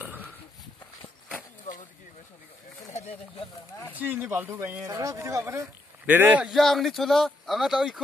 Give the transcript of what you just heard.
Dere. Ia angni chola, anga da·o iko.